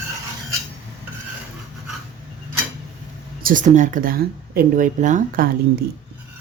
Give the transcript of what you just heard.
చూస్తున్నారు కదా, రెండు వైపులా కాలింది.